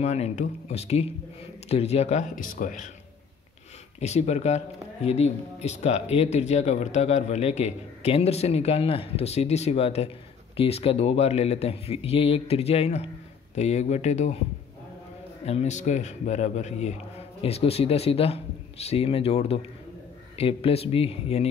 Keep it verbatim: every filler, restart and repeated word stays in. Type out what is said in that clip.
मान इंटू उसकी त्रिज्या का स्क्वायर। इसी प्रकार यदि इसका ए त्रिज्या का वृत्ताकार वलय के केंद्र से निकालना है तो सीधी सी बात है कि इसका दो बार ले लेते हैं, ये एक त्रिज्या है ना, तो एक बटे दो एम स्क्वायर बराबर ये, इसको सीधा सीधा सी में जोड़ दो, ए प्लस बी यानी।